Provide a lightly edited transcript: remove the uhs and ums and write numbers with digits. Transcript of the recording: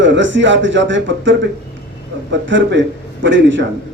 रस्सी आते जाते हैं पत्थर पे पड़े निशान।